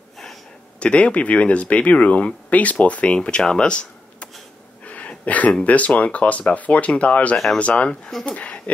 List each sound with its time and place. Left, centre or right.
0.7 s speech: left
3.2 s speech: left